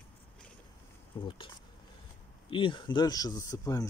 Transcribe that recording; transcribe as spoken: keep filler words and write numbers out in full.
Вот. И дальше засыпаем.